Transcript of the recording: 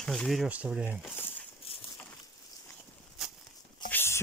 Зверю оставляем. Все.